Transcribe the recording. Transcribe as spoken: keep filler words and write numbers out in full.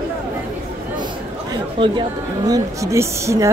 Regarde Lynn qui dessine.